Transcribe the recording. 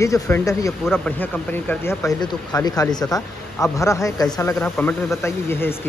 ये जो फेंडर है ये पूरा बढ़िया कंपनी कर दिया है। पहले तो खाली खाली सा था, अब भरा है। कैसा लग रहा है कमेंट में बताइए। ये है इसकी।